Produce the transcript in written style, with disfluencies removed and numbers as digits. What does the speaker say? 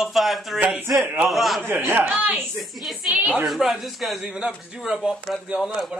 53. That's it. Oh, real good. Yeah. Nice. You see? I'm surprised this guy's even up because you were up practically all night. What